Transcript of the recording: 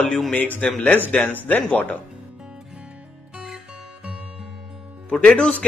Volume makes them less dense than water. Potatoes